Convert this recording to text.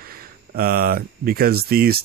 Because these